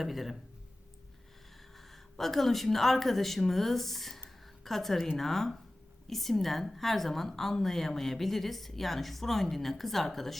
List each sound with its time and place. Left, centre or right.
0.0 s a woman's voice: centre
1.7 s a woman's voice: centre